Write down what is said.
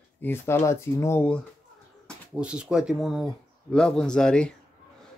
Instalații nouă. O să scoatem unul la vânzare.